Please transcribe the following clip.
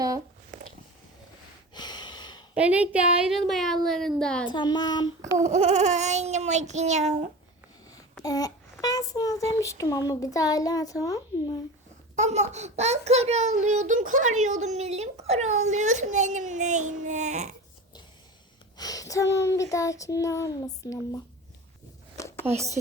Benekli ayrılmayanlarından. Tamam. Annem acıyor. Ben sana demiştim ama bir daha eleme, tamam mı? Ama ben kara alıyordum, kar yiyordum, bildiğim kara alıyordum benim neyine. Tamam, bir dahakine olmasın ama. Ay.